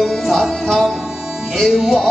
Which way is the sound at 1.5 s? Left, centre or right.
Centre.